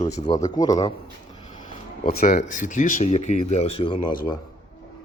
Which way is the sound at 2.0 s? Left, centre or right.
Left.